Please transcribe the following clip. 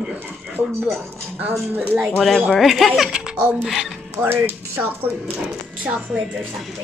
Like Whatever. White or chocolate or something.